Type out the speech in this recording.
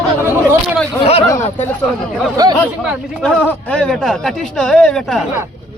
এই বেটা কাটিস না, এই বেটা।